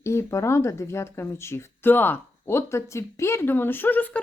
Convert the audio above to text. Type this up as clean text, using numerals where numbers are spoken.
І порада дев'ятка мечів. Так, от а тепер думаю, ну що ж.